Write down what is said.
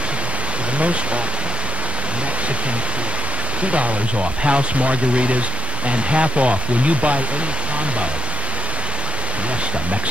For the most authentic Mexican food. $2 off house margaritas and half off when you buy any combo. Fiesta Mexican.